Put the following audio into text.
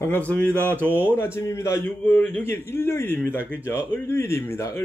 반갑습니다. 좋은 아침입니다. 6월 6일 일요일입니다. 그죠? 을유일입니다.